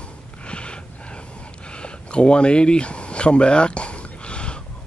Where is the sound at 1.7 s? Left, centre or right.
Left.